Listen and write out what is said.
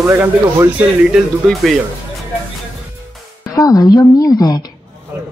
তোমরা এখান থেকে হোলসেল রিটেল দুটোই পেয়ে যাবে। Follow your music.